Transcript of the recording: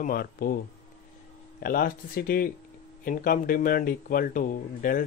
మార్పు. Elasticity income demand equal to delta.